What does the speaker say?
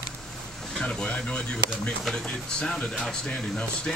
Attaboy, I have no idea what that means, but it sounded outstanding. Now,